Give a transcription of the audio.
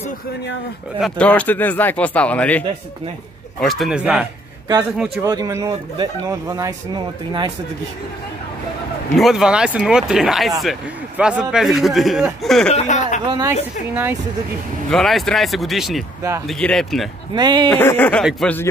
Охранява. Той още не знае какво става, нали? 10, не. Още не знае. Казах му, че водиме 0-12, 0-13 да ги... 0-12, 0-13. Това са 5 години. 12, 13 да ги... 12-13 годишни. Да. Да ги репне. Не! Е, какво ще ги